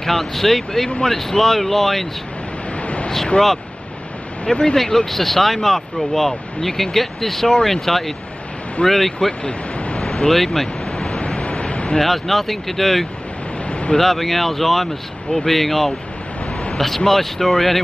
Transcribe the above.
Can't see, but even when it's low lying scrub, everything looks the same after a while, and you can get disorientated really quickly, believe me. And it has nothing to do with having Alzheimer's or being old. That's my story anyway.